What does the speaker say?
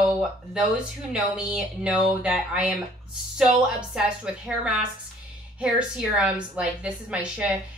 Those who know me know that I am so obsessed with hair masks, hair serums, like this is my shit.